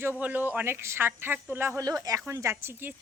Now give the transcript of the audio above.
হলো, অনেক শাক ঠাক তোলা হলো, এখন যাচ্ছি গিয়ে।